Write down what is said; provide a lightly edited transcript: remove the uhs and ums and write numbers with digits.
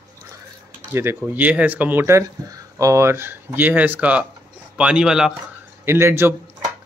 ये देखो, ये है इसका मोटर और ये है इसका पानी वाला इनलेट जो।